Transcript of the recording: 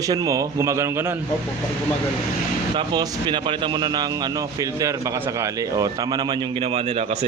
Mo, gumaganon-ganon. Opo, parang gumagano. Tapos pinapalitan mo na ng ano, filter baka sakali. O, tama naman yung ginawa nila kasi.